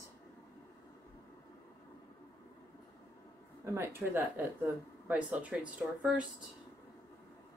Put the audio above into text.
I might try that at the Buy Sell Trade store first.